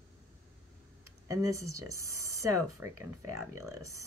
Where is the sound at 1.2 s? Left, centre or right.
Centre.